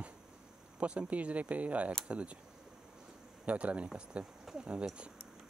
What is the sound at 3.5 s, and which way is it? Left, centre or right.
Speech, right.